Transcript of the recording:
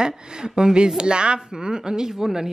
Und will schlafen. Und nicht wundern, hier.